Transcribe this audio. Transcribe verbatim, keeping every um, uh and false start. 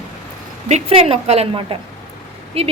Big frame నొక్కాలన్నమాట. ఈ.